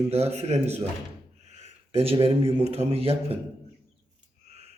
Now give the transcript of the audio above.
Daha süreniz var. Bence benim yumurtamı yapın.